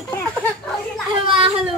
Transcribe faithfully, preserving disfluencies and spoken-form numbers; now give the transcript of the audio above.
Hai ba luôn.